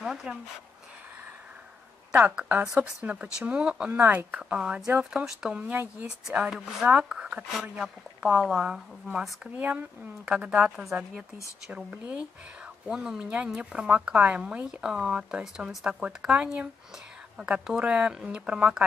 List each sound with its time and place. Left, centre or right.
0.0 s speech: centre
2.1 s speech: right
4.0 s speech: right
5.6 s speech: right
6.5 s speech: centre
7.8 s speech: centre; by 10.3 s right
10.4 s speech: centre
11.7 s speech: right
12.8 s speech: centre